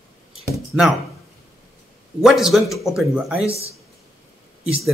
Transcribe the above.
Now, what is going to open your eyes is the